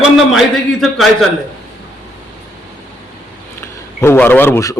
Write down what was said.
साहेबांना माहित आहे की इथं काय चाललंय. हो, वारंवार.